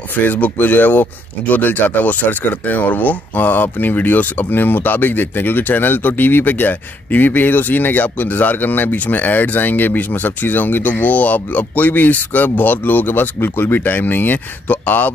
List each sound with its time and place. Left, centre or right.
0.1 s speech: left